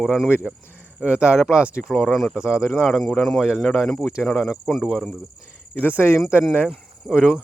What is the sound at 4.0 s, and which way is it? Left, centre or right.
Speech, centre.